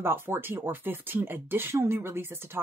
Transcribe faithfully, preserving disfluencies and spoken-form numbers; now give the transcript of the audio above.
About fourteen or fifteen additional new releases to talk